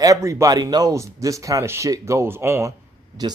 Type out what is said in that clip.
Everybody knows this kind of shit goes on. Just